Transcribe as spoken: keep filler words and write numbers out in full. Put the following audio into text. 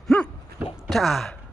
자.